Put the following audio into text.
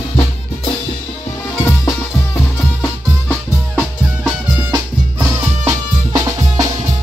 (no speech)